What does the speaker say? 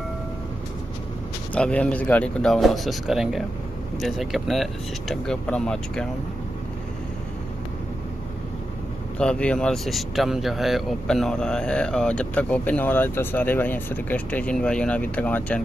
अभी हम इस गाड़ी को डायग्नोसिस करेंगे। जैसे कि अपने सिस्टम के ऊपर हम आ चुके हैं। तो अभी हमारा सिस्टम जो है ओपन हो रहा है और जब तक ओपन हो रहा है तो सारे भाइयों से रिक्वेस्ट है, जिन भाइयों ने अभी तक हमारे चैनल।